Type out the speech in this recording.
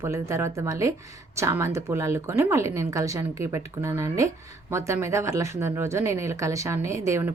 తర్వాత మళ్ళీ చామంతి పూలు అల్లుకొని మళ్ళీ నేను కలశానికి పెట్టుకున్నానండి. మొత్తం మీద వరలక్ష్మి రోజు నేను ఇలా కలశాన్ని దేవుని.